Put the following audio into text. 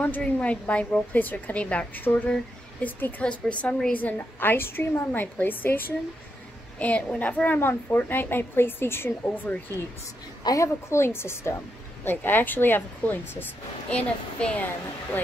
Wondering why my roleplays are cutting back shorter is because for some reason I stream on my PlayStation, and whenever I'm on Fortnite, my PlayStation overheats. I have a cooling system. Like, I actually have a cooling system and a fan.